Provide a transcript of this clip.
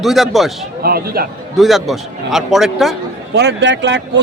দুই দাঁত বয়স? হ্যাঁ, দুই দাঁত। দুই দাঁত বয়স। আর পরেরটা? পরের 1 লাখ।